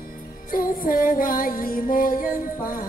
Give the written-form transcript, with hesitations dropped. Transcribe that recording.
祝福我一莫人发。